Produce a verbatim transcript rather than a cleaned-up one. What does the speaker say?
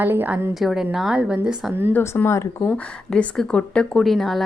அன்றையோட நாள் வந்து சந்தோஷமாக இருக்கும். ரிஸ்க்கு கொட்டக்கூடிய நாளாக.